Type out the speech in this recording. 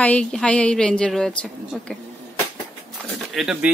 High high রেঞ্জের রয়েছে। ওকে, এটা।